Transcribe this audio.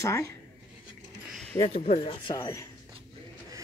Outside? You have to put it outside.